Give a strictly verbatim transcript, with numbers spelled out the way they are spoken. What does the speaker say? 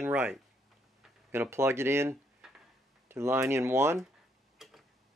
Right. I'm going to plug it in to line in one.